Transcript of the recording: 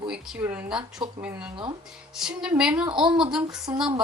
Bu iki üründen çok memnunum. Şimdi memnun olmadığım kısımdan.